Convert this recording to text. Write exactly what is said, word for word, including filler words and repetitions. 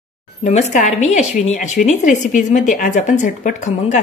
नमस्कार, मी अश्विनी. अश्विनीच रेसिपीजमध्ये आज आपण झटपट खमंग.